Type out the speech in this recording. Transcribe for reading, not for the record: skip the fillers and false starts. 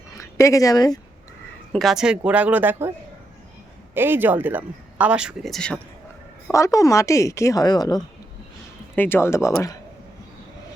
পেকে যাবে। গাছের গোড়াগুলো দেখো, এই জল দিলাম, আবার শুকিয়ে গেছে সব। অল্প মাটি, কি হবে বলো? এই জল দেবো আবার।